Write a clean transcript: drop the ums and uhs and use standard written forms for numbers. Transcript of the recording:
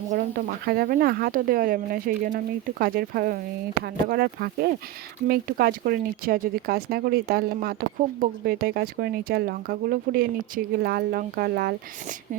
গরম তো মাখা যাবে না, হাতও দেওয়া যাবে না, সেই জন্য আমি একটু কাজের ঠান্ডা করার ফাঁকে আমি একটু কাজ করে নিচ্ছি। আর যদি কাজ না করি তাহলে মা তো খুব বকবে, তাই কাজ করে নিচ্ছি। আর লঙ্কাগুলো পুড়িয়ে নিচ্ছি, লাল লঙ্কা, লাল।